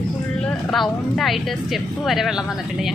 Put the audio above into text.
Full റൗണ്ടായിട്ട് step വരെ വെള്ളം വന്നിട്ടുണ്ട്.